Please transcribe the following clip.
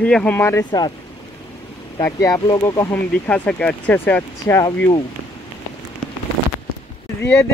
ये हमारे साथ, ताकि आप लोगों को हम दिखा सके अच्छे से अच्छा व्यू। ये।